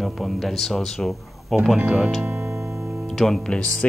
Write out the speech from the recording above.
Open, that is also open cut. Don't place.